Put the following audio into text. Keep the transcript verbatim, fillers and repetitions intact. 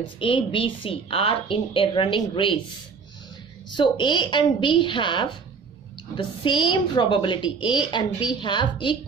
A, B, C are in a running race. So A and B have the same probability. A and B have equal.